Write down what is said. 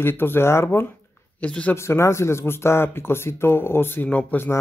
Chilitos de árbol. Esto es opcional si les gusta picosito o si no, pues nada.